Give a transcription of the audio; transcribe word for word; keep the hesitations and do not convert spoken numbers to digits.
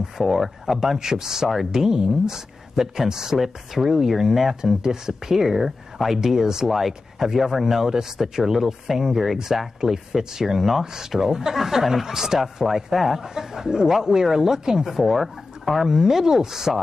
For a bunch of sardines that can slip through your net and disappear. Ideas like, have you ever noticed that your little finger exactly fits your nostril? And stuff like that. What we are looking for are middle-sized.